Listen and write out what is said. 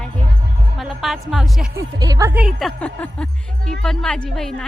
आहे. मला पाच मावशी आहेत. हे बघा इथं, ही पण माझी बहीण.